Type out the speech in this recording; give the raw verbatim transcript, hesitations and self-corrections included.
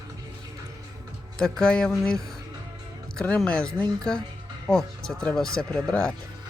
Така я в них кремезненька. О, це треба все прибрати.